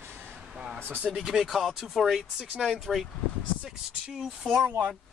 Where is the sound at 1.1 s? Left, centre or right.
Centre.